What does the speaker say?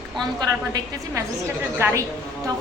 On করার পর দেখতেছি ম্যাজিস্ট্রেটের গাড়ি। তখন।